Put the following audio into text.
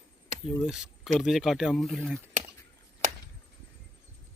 एवढे कर्दीचे काटे आणून ठेवले नाहीत.